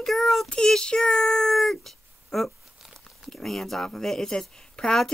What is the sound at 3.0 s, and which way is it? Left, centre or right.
Speech, centre.